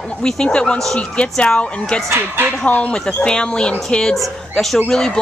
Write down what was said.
We think that once she gets out and gets to a good home with a family and kids, that she'll really